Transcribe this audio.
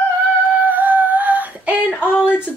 In all its